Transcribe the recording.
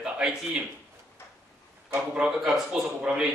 Это IT как способ управления.